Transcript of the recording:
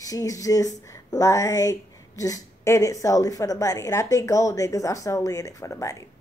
She's just like, just in it solely for the money. And I think gold diggers are solely in it for the money.